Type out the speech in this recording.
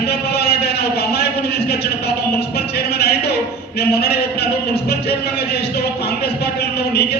చంద్రపాల్ అంటే ఆయన ఒక అమాయకుని తీసుకొచ్చిన పాపం మున్సిపల్ చైర్మన్ అయిండు. నేను మొన్ననే చెప్పినాను, మున్సిపల్ చైర్మన్ గా చేసిన కాంగ్రెస్ పార్టీలో నువ్వు నీకే.